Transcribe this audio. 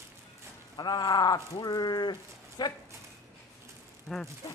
하나, 둘, 셋.